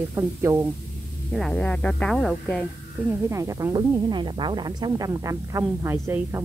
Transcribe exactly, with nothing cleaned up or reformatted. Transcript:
Phân chuồng với lại tro trấu là ok. Cứ như thế này các bạn bứng như thế này là bảo đảm sống trăm phần trăm, không hề si không.